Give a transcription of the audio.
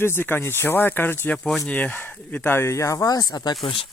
Друзі, коннічива, як кажуть в Японії. Вітаю я вас, а також.